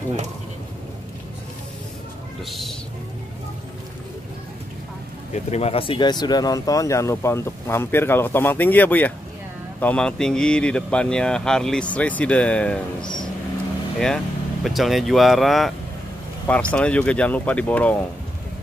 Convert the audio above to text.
Terus. Oke, terima kasih guys sudah nonton. Jangan lupa untuk mampir kalau ke Tomang Tinggi ya Bu ya. Tomang Tinggi di depannya Harley's Residence. Ya, pecelnya juara, parcelnya juga jangan lupa diborong.